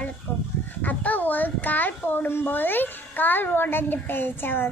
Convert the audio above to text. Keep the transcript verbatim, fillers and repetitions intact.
இருக்கும். அப்போ ஒரு கால் போடும்போது கால் உடஞ்சி போயிடுச்சு. அவர்.